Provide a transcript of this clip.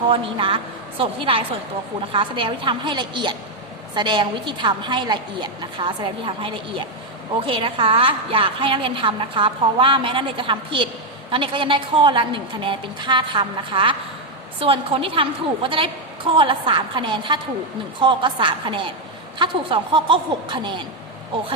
ข้อนี้นะ ส่งที่ไลน์ส่วนตัวครูนะคะ แสดงวิธีทำให้ละเอียด แสดงวิธีทำให้ละเอียดนะคะ แสดงวิธีทำให้ละเอียด โอเคนะคะ อยากให้นักเรียนทำนะคะ เพราะว่าแม้นักเรียนจะทำผิด นักเรียนก็ยังได้ข้อละ1คะแนนเป็นค่าทำนะคะ ส่วนคนที่ทำถูกก็จะได้ข้อละ3คะแนน ถ้าถูก1ข้อก็3คะแนน ถ้าถูก2ข้อก็6คะแนน โอเค